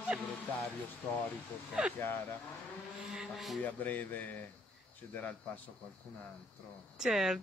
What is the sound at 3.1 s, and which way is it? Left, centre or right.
Vehicle, centre.